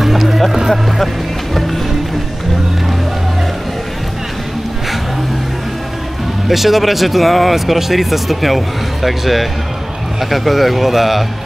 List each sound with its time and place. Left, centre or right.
0.0 s music: centre
6.4 s speech: centre